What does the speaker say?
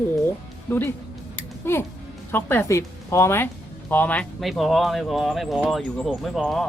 โห ดูดิ นี่ช็อค80พอไหม พอไหม ไม่พอ ไม่พอ ไม่พอ อยู่กับผมไม่พอ